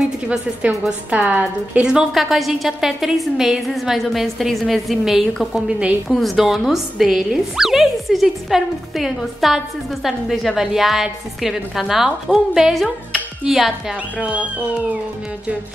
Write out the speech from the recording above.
Que vocês tenham gostado. Eles vão ficar com a gente até 3 meses, mais ou menos 3 meses e meio, que eu combinei com os donos deles. E é isso, gente. Espero muito que tenham gostado. Se vocês gostaram, não deixe de avaliar, de se inscrever no canal. Um beijo e até a próxima. Oh, meu Deus.